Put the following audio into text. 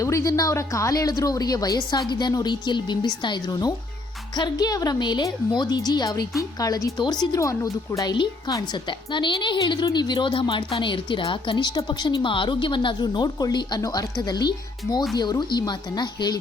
ಅವರು ಇದನ್ನ ಅವರ ಕಾಲೆಳೆದ್ರು, ಅವರಿಗೆ ವಯಸ್ಸಾಗಿದೆ ಅನ್ನೋ ರೀತಿಯಲ್ಲಿ ಬಿಂಬಿಸ್ತಾ ಇದ್ರು. ಖರ್ಗೆ ಅವರ ಮೇಲೆ ಮೋದಿಜಿ ಯಾವ ರೀತಿ ಕಾಳಜಿ ತೋರಿಸಿದ್ರು ಅನ್ನೋದು ಕೂಡ ಇಲ್ಲಿ ಕಾಣಿಸುತ್ತೆ. ನಾನೇನೇ ಹೇಳಿದ್ರು ನೀವು ವಿರೋಧ ಮಾಡ್ತಾನೆ ಇರ್ತೀರಾ, ಕನಿಷ್ಠ ಪಕ್ಷ ನಿಮ್ಮ ಆರೋಗ್ಯವನ್ನಾದ್ರೂ ನೋಡ್ಕೊಳ್ಳಿ ಅನ್ನೋ ಅರ್ಥದಲ್ಲಿ ಮೋದಿಯವರು ಈ ಮಾತನ್ನ.